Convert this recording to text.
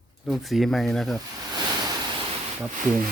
ลงสีใหม่นะครับ ปรับปรุง